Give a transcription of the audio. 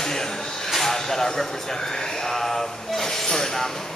That are representing Suriname.